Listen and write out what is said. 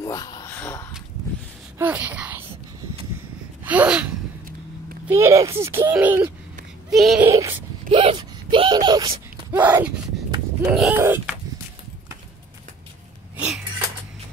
Okay, guys. Phoenix is coming. Phoenix, it's Phoenix. Run.